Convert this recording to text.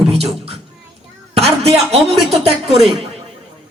অভিযোগ। তার দেয়া অমৃত ত্যাগ করে।